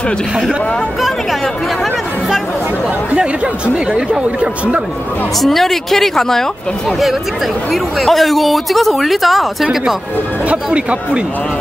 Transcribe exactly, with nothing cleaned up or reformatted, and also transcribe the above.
평가하는 게 아니라 그냥 화면을 무살로 줄 거야. 그냥 이렇게 하면 준다니까. 이렇게 하고 이렇게 하면 준다 그냥. 진열이 캐리 가나요? 야, 이거 찍자. 이거 브이로그에. 어, 야, 이거 찍어서 올리자. 재밌겠다. 팥뿌리 갑뿌리.